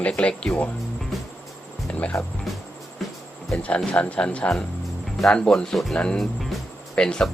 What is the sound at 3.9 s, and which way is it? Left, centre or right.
Speech, centre.